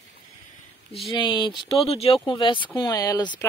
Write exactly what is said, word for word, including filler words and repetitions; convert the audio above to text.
Gente, todo dia eu converso com elas pra